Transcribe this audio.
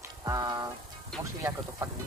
A mošiviako to fakt.